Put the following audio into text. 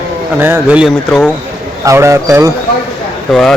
અને જોઈ લ્યો મિત્રો, આવડા તલ તો આ.